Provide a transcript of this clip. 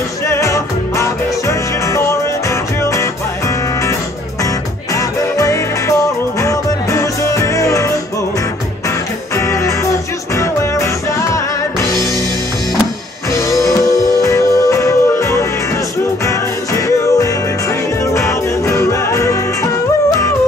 I've been searching for an angel in white. I've been waiting for a woman who's a little bold. I can feel it, but she's nowhere inside. Ooh, loneliness will find you in between the wrong and the right.